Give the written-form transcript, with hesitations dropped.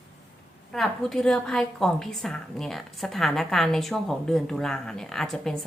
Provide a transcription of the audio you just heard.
สำหรับผู้ที่เลือกไพ่กองที่3เนี่ยสถานการณ์ในช่วงของเดือนตุลาเนี่ยอาจจะเป็น